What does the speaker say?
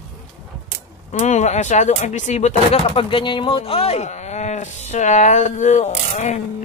Masyadong agresibo talaga kapag ganyan yung mode. Ay! Masyadong.